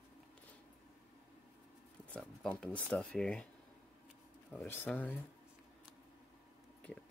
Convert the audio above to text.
It's not bumping stuff here. Other side. Get